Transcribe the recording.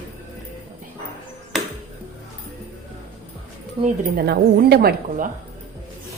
ಇನ್ನು ಇದರಿಂದ ನಾವು ಉಂಡೆ ಮಾಡಿಕೊಳ್ಳುವ.